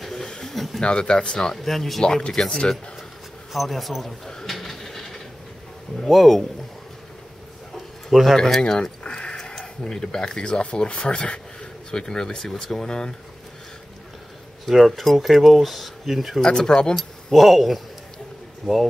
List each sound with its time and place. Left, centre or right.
0.0 s a sound: centre
0.7 s speech: left
1.6 s speech: centre
2.3 s speech: centre
3.5 s speech: centre
4.5 s a sound: centre
6.0 s speech: centre
8.1 s speech: centre
8.5 s keys jangling: centre
9.4 s speech: centre
10.6 s speech: left
14.7 s speech: centre
16.3 s speech: centre
16.9 s speech: centre